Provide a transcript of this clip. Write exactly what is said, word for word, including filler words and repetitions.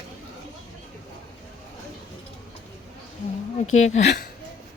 อ๋อโอเคค่ะ